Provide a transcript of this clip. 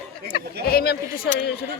এই ম্যাম, একটু সরিয়ে।